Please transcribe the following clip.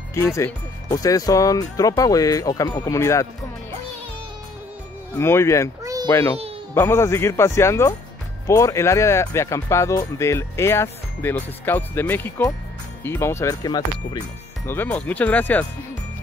15. ¿Ustedes son tropa o comunidad? Comunidad. Muy bien. Bueno, vamos a seguir paseando por el área de acampado del EAS de los Scouts de México y vamos a ver qué más descubrimos. Nos vemos. Muchas gracias.